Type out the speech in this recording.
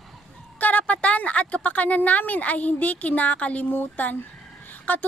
Karapatan at kapakanan namin ay hindi kinakalimutan.